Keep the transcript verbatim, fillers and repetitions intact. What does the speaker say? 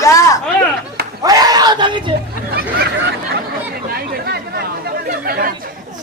ஆ. ஐயோ, தங்கச்சி.